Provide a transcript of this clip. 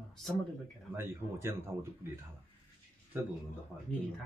什么都不给他。那以后我见到他，我都不理他了。这种人的话，你理他。